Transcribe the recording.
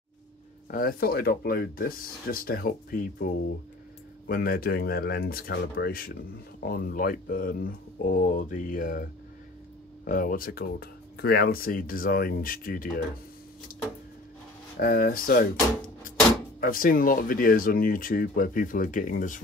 I thought I'd upload this just to help people when they're doing their lens calibration on Lightburn or the what's it called? Creality Design Studio. So I've seen a lot of videos on YouTube where people are getting this